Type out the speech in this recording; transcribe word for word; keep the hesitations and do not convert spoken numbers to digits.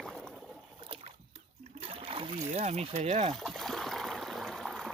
দিয়া মিশাইয়া।